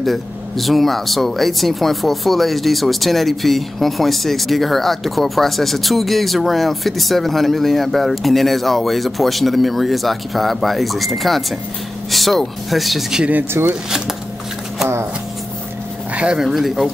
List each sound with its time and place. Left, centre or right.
0.0 s speech: centre
13.5 s speech: right
16.2 s speech: centre